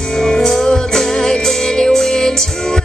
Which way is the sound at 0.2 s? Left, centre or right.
Centre.